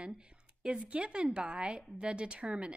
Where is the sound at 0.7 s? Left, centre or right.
Right.